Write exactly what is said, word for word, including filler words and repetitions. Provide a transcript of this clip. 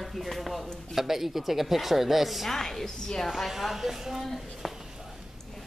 Compared to what would be. I bet you could take a picture of That's really this. nice. Yeah, I have this one. It's fun.